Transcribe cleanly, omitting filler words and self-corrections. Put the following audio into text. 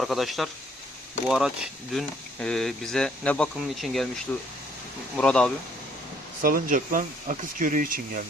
Arkadaşlar, bu araç dün bize ne bakım için gelmişti Murat abi? Salıncak'tan akız körüğü için gelmiş.